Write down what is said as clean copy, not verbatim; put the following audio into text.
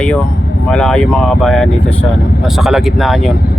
Malayo mga kabayan dito sa ano, sa kalagitnaan yun.